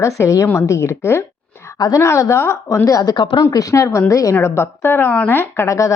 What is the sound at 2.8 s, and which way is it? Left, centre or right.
A woman's voice, left.